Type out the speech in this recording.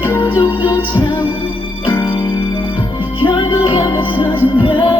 표정조차 결국엔 부서진다.